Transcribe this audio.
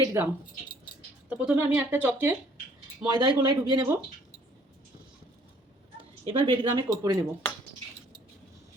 গ্রাম। তো প্রথমে আমি একটা চপকে ময়দায় গোলায় ডুবিয়ে নেব। এবার ব্রেড গ্রামে কোট করে নেব।